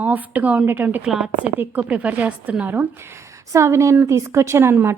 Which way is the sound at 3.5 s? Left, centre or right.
Right.